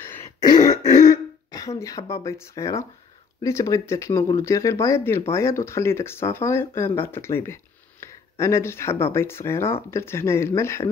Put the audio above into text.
عندي حبه بيض صغيرة، اللي تبغي دير كيما نقولوا دير غير البياض، دير البياض وتخلي داك الصفار من بعد تطلي به. أنا درت حبه بيض صغيرة، درت هنايا الملح.